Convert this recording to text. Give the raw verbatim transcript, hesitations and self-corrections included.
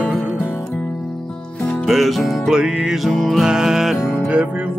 There's a blazing light in every